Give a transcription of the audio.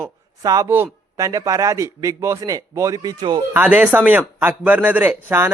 സാബുവും തന്റെ പരാതി ബിഗ് ബോസിനെ ബോധിപ്പിച്ചു. അതേസമയം അക്ബറിനെതിരെ.